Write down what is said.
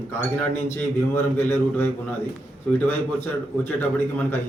కాకినాడ నుంచి భీమవరంకి వెళ్ళే రూట్ వైపు ఉన్నది. సో ఇటువైపు వచ్చేటప్పటికి మనకి.